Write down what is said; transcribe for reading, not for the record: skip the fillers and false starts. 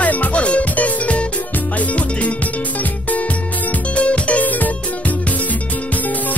Magoro by footing.